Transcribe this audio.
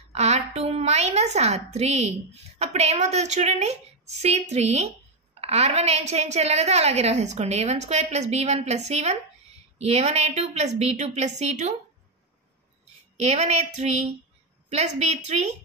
R2 minus R3. అప్పుడు ఏమవుతుంది చూడండి, C3 R1 ఏం చేంజ్ చేయలే కదా, అలాగే రాసేసుకోండి. A1 square plus B1 plus C1, A1 A2 plus B2 plus C2, A1 A3 plus B3.